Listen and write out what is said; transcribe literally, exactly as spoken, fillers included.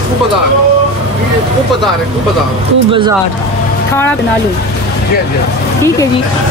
खूब बाजार, खूब बाजार है, खूब बाजार, खूब बाजार थाना नालू। जी जी ठीक है जी।